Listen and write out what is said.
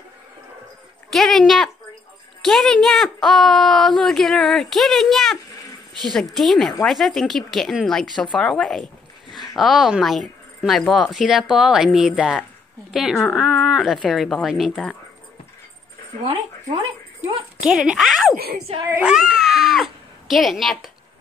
Get a nap. Get a nap. Oh, look at her. Get a nap. She's like, damn it. Why does that thing keep getting, like, so far away? Oh, my ball. See that ball? I made that. That fairy ball, I made that. You want it? You want it? You want it? Get it. Ow! Sorry. Ah! Get it, Nep.